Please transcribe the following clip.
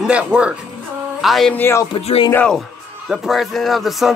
Network. I am the El Padrino, the president of the Sun.